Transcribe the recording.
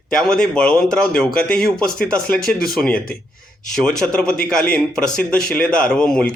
त्यामध्ये बळवंतराव देवकातेही उपस्थित असल्याचे दिसून येते. शिवछत्रपतीकालीन प्रसिद्ध शिलेदार व.